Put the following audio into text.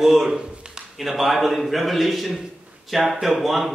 Word in the Bible in Revelation chapter 1.